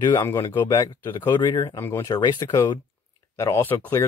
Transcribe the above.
I'm going to go back to the code reader. I'm going to erase the code. That'll also clear